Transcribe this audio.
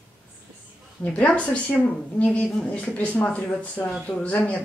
Не прям совсем не видно, если присматриваться, то заметно.